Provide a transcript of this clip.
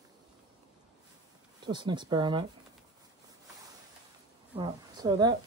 Just an experiment. Right, so that